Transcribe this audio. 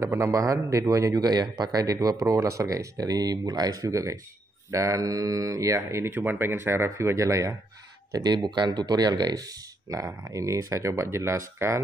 Ada penambahan D2 nya juga ya, pakai D2 Pro laser guys, dari Bullseye juga guys. Dan ya ini cuman pengen saya review aja lah ya, jadi bukan tutorial guys. Nah ini saya coba jelaskan.